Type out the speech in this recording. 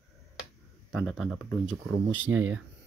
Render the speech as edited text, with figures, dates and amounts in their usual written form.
Tanda-tanda petunjuk rumusnya ya.